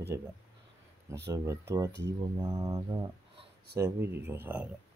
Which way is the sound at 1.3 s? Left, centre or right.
Centre.